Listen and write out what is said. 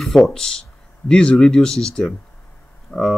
Faults. This is the radio system.